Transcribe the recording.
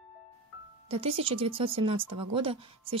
До 1917 года.